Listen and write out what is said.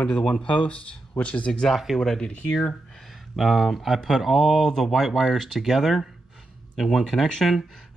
Into the one post, which is exactly what I did here. I put all the white wires together in one connection.